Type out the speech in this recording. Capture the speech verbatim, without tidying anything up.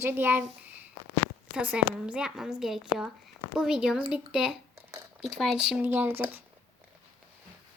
Diğer tasarımımızı yapmamız gerekiyor. Bu videomuz bitti. İtfaiyeci şimdi gelecek.